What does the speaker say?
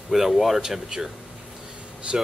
with our water temperature. So